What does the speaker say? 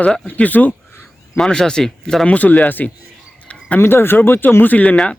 কিছু মানুষ আছি যারা মুসল্লি আছি। আমি তো সর্বোচ্চ মুসল্লি না।